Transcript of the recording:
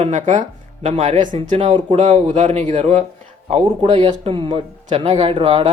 ಅನ್ನಕ ನಮ್ಮ ಆರ್ಯ ಸಿಂಚನ ಅವ್ರು ಕೂಡ ಉದಾಹರಣೆಗಿದಾರು. ಅವರು ಕೂಡ ಎಷ್ಟು ಚೆನ್ನಾಗಿ ಹಾಡ್ರು ಹಾಡ.